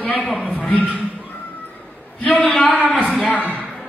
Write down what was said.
Yako amefariki. Hiyo ni laana ama si laana?